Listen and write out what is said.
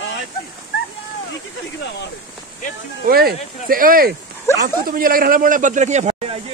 ओए, ओए, आपको तो मुझे लग रहा है बदल कियां।